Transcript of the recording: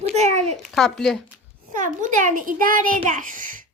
Bu da yani Kalpli. Ha, bu da yani idare eder.